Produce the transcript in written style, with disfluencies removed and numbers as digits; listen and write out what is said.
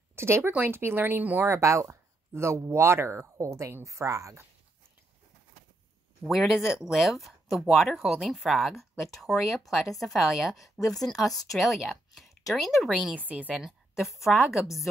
Today we're going to be learning more about the water-holding frog. Where does it live? The water-holding frog, Litoria platycephala, lives in Australia. During the rainy season, the frog absorbs